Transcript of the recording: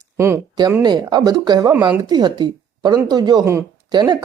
હું તેમને આ બધું કહેવા માંગતી હતી, પરંતુ જો હું તેને